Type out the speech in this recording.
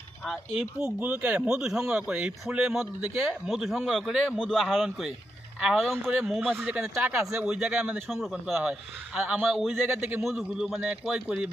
আর এই পোকগুলোকে মধু সংগ্রহ করে, এই ফুলের মধ্যে থেকে মধু সংগ্রহ করে মধু আহরণ করে মৌমাছি যেখানে চাক আছে ওই জায়গায় আমাদের সংরক্ষণ করা হয়। আর আমরা ওই জায়গা থেকে মধুগুলো মানে ক্রয় করি।